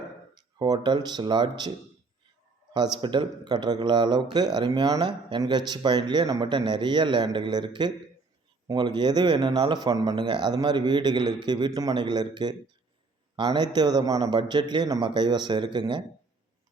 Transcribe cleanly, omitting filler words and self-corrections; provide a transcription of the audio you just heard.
Hotels, lodge, hospital கட்டுற அளவுக்கு அருமையான என்ஹெச் பாயிண்ட்லேயே நம்மகிட்ட நிறைய லேண்டுகள் இருக்குது. உங்களுக்கு எது வேணும்னாலும் ஃபோன் பண்ணுங்கள். அது மாதிரி வீடுகள் இருக்குது, வீட்டு மனைகள் இருக்குது. அனைத்து விதமான பட்ஜெட்லேயும் நம்ம கைவசம் இருக்குங்க.